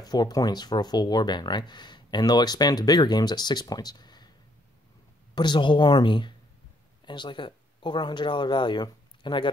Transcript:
4 points for a full warband, right? And they'll expand to bigger games at 6 points. But it's a whole army, and it's like a over $100 value, and I got